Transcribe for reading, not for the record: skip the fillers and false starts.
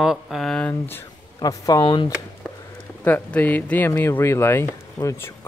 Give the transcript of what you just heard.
And I found that the DME relay, which